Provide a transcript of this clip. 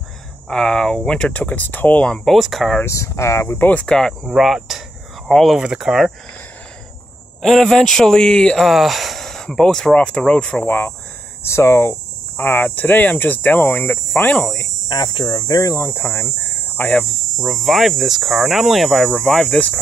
Winter took its toll on both cars. We both got rot all over the car. And eventually, both were off the road for a while. So today I'm just demoing that finally, after a very long time, I have revived this car. Not only have I revived this car,